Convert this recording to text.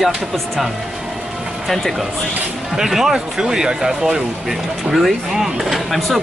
The octopus tongue. Tentacles. It's not as chewy as I thought it would be. Really? I'm so